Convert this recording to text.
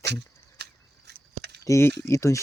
ती इथून.